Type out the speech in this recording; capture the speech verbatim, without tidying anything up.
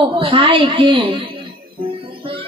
खाए के।